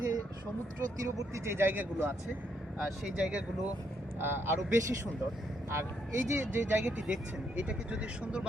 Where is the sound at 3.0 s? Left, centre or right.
Centre.